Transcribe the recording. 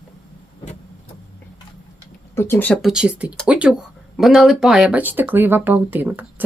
Потім ще почистить утюг, бо налипає, бачите, клеєва паутинка. Це